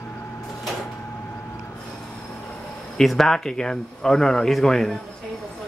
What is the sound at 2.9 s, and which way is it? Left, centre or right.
Speech, centre.